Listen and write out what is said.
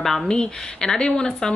About me, and I didn't want to sum